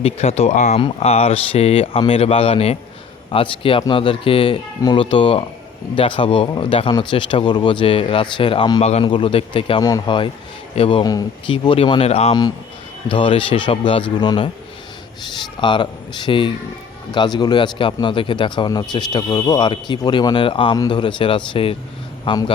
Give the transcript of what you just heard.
বিখ্যাত আম আর সেই আমের বাগানে আজকে আপনাদেরকে মূলত দেখানোর চেষ্টা করব যে রাজশাহীর আম বাগানগুলো দেখতে কেমন হয় এবং কী পরিমাণের আম ধরে সেসব গাছগুলো নয়। আর সেই গাছগুলোই আজকে আপনাদেরকে দেখানোর চেষ্টা করব আর কি পরিমাণের আম ধরেছে রাজশাহীর আম।